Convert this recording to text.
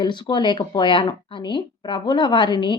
తెలుసుకోలేకపోయాను అని ప్రభుల వారిని.